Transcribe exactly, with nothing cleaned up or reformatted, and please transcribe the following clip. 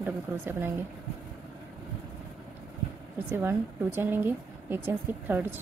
Double crochet बनाएंगे। फिर से one two chain लेंगे, एक chain skip, third.